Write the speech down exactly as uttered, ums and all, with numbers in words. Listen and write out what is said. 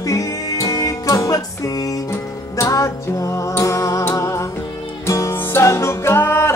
Kag magsinadya sa lugar.